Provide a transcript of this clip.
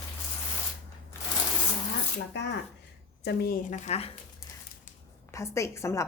นะคะแล้วก็ จะมีนะคะ พลาสติกสำหรับ